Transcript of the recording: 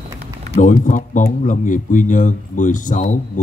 Đội phát bóng Lâm nghiệp Quy Nhơn 16.